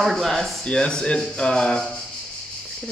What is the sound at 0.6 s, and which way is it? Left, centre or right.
Speech, centre.